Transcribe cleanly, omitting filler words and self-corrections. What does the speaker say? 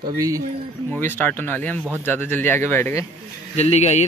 तो अभी movie start होने वाली है, हम बहुत ज़्यादा जल्दी आके बैठ गए। जल्दी क्या, ये।